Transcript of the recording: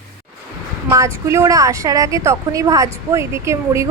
মাছগুলো ওরা আসার আগে তখনই ভাজবো। এদিকে মুড়ি।